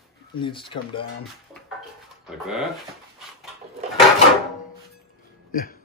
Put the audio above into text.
It needs to come down. Like that? Yeah.